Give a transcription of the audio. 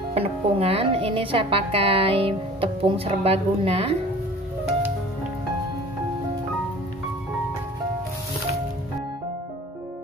Penepungan ini saya pakai tepung serbaguna.